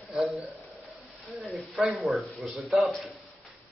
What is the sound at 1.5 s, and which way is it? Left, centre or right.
A man's voice, centre.